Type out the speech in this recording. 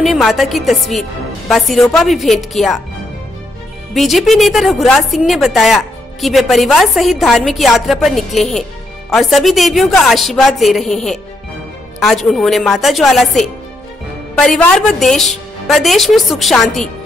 ने माता की तस्वीर व सिरोपा भी भेंट किया। बीजेपी नेता रघुराज सिंह ने बताया कि वे परिवार सहित धार्मिक यात्रा पर निकले हैं और सभी देवियों का आशीर्वाद ले रहे हैं। आज उन्होंने माता ज्वाला से परिवार व देश प्रदेश में सुख शांति।